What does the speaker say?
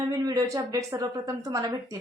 नवीन व्हिडिओचे update सर्वप्रथम तुम्हाला भेटतील.